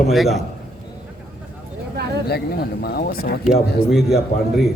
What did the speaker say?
मैदान. ब्लॅक नाही म्हणलं मग आवाज. या भूमीत, या पांढरी.